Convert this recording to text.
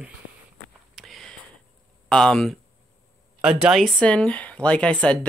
A Dyson, like I said,